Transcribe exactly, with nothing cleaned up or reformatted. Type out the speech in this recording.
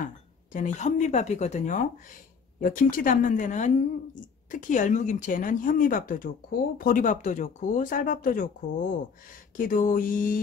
저는 현미밥이거든요. 김치 담는 데는 특히 열무김치에는 현미밥도 좋고 보리밥도 좋고 쌀밥도 좋고, 그래도 이.